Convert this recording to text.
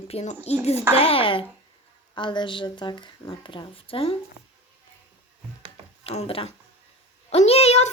No XD! Ale że tak naprawdę. Dobra. O nie, ja.